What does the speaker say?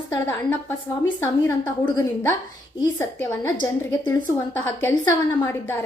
ಧರ್ಮಸ್ಥಳದ ಅಣ್ಣಪ್ಪ ಸ್ವಾಮಿ ಸಮೀರ್ ಅಂತ ಹುಡುಗನಿಂದ ಈ ಸತ್ಯವನ್ನ ಜನರಿಗೆ ತಿಳಿಸುವಂತಹ ಕೆಲಸವನ್ನ ಮಾಡಿದ್ದಾರೆ.